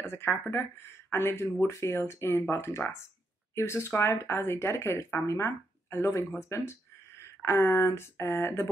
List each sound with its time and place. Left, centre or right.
0.0 s speech: left